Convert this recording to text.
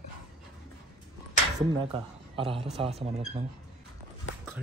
ಸುಮ್ಮನೆ ಯಾಕ ಹರ ಹರ ಸಾಹಸ ಮಾಡ್ಬೇಕು ನಾವು.